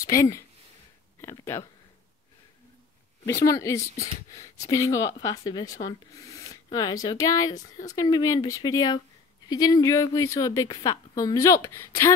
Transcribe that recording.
Spin. There we go. This one is spinning a lot faster, this one. Alright, so guys, that's going to be the end of this video. If you did enjoy, please throw a big fat thumbs up.